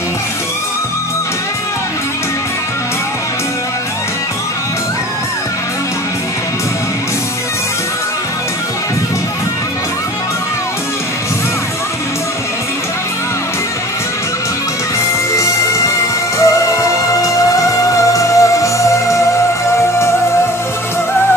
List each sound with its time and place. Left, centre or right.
15.3 s music: left